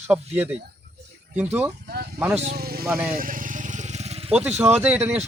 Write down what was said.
সব দিয়ে দেই, কিন্তু মানুষ মানে অতি সহজেই এটা নিয়ে।